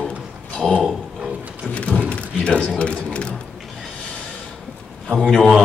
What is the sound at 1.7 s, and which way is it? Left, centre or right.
Speech, left.